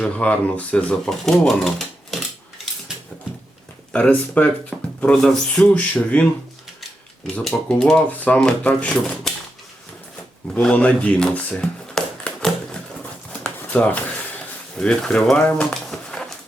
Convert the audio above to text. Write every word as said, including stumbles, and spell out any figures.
Гарно все запаковано. Респект продавцю, що він запакував саме так, щоб було надійно все. Так, відкриваємо.